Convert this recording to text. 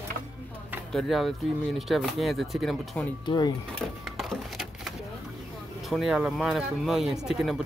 $30 3 million extravaganza, ticket number 23. $20 minor for millions, ticket number